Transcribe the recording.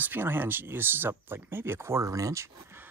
This piano hinge uses up like maybe a quarter of an inch.